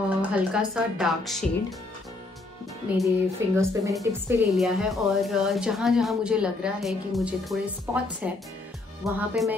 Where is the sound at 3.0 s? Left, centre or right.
Centre.